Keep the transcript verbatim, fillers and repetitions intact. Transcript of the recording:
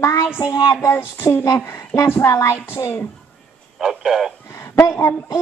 Mike's, they have those too now. That's what I like too. Okay. But um,